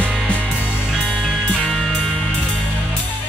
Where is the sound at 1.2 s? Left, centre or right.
Centre.